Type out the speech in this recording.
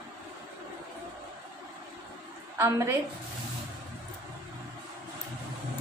अमृत।